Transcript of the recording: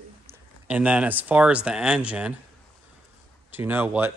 And then as far as the engine, do you know what